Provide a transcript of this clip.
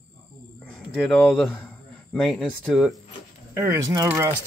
Did all the maintenance to it. There is no rust.